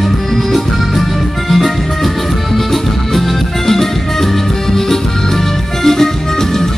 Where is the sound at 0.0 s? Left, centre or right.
Centre.